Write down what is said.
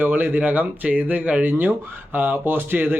ഇതിനകം ചെയ്ത് കഴിഞ്ഞു, പോസ്റ്റ് ചെയ്ത്.